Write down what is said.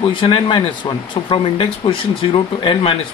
Position n minus 1. So from index position 0 to n minus